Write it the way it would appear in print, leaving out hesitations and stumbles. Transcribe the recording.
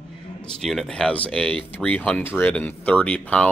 This unit has a 330-pound